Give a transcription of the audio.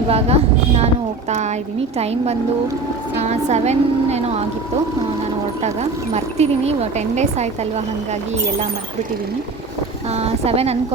ಇವಾಗ ನಾನು ಹೋಗ್ತಾ ಇದ್ದೀನಿ. ಟೈಮ್ ಬಂದು 7 ಏನೋ ಆಗಿತ್ತು ನಾನು ಹೊರಟಾಗ. ಮರ್ತಿದ್ದೀನಿ, 10 ಡೇಸ್ ಆಯ್ತಲ್ವ, ಹಾಗಾಗಿ ಎಲ್ಲ ಮರ್ತ್ಬಿಟ್ಟಿದ್ದೀನಿ. 7.